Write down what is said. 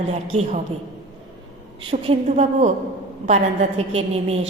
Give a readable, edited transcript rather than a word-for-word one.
আর কি হবে। সুখেন্দুবাবুও বারান্দা থেকে নেমে।